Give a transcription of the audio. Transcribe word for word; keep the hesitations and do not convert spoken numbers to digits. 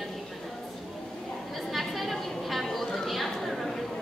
A few minutes. In this next item, we have both a dance and a